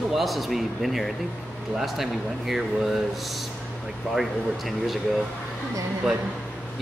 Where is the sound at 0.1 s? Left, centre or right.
Centre.